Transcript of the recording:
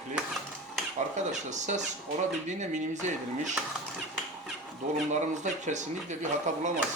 Arkadaşlar, ses olabildiğine minimize edilmiş. Dolumlarımızda kesinlikle bir hata bulamazsınız.